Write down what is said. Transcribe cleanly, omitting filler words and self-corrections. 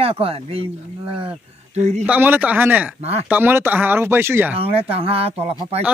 Tangmo le tang ha ne? Tangmo le tang ha, aro pai suh ya. Tang le tang ha, tola pho pai.